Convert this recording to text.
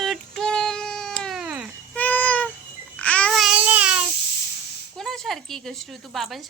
कोणासारखी ग श्रू तू? बाबां.